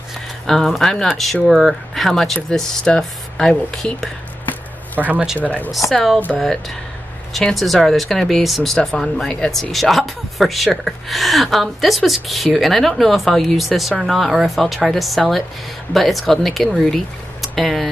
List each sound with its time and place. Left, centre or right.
0.5 s speech: centre
4.9 s speech: right
5.4 s a woman's voice: left
6.4 s speech: centre